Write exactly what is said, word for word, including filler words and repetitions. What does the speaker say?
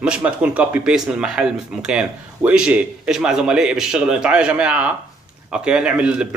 مش ما تكون copy paste من محل مكان، واجي اجمع زملائي بالشغل، تعالوا يا جماعة، okay، نعمل.